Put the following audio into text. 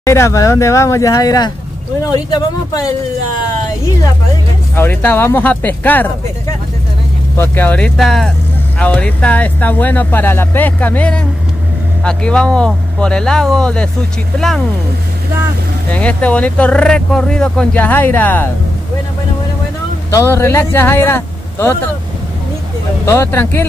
¿Para dónde vamos, Yajaira? Bueno, ahorita vamos para la isla, para Ahorita vamos a pescar. A pescar. Porque ahorita está bueno para la pesca, miren. Aquí vamos por el lago de Suchitlán. En este bonito recorrido con Yajaira. Bueno. Todo relax, Yajaira. Todo tranquilo.